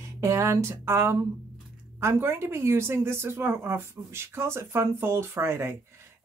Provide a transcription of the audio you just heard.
And I'm going to be using, this is what she calls it Fun Fold Friday.